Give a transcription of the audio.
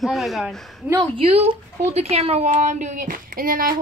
Oh my god. No, you hold the camera while I'm doing it, and then I hold.